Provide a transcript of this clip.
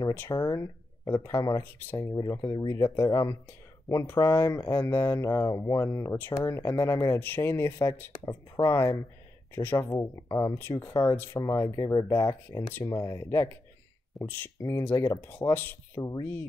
Return, or the Prime one. I keep saying the original because I read it up there. One Prime and then one Return, and then I'm going to chain the effect of Prime to shuffle two cards from my graveyard back into my deck, which means I get a +3.